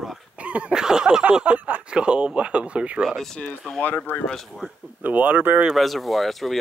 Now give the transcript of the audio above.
Rock. Gallblabber's Rock. This is the Waterbury Reservoir. The Waterbury Reservoir. That's where we